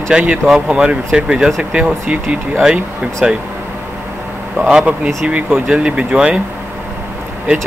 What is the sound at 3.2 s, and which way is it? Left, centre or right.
Speech, centre.